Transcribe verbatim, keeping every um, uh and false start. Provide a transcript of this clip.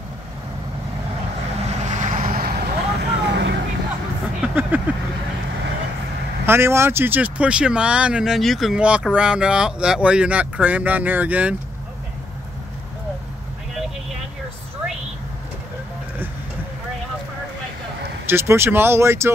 Oh no, here we go, Sam. Are you ready for this? Honey, why don't you just push him on and then you can walk around out. That way you're not crammed on there again. Okay. I gotta get you on here straight. All right, how far do I go? Just push him all the way till